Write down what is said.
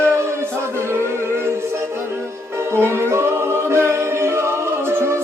은사들을 오늘도 내려.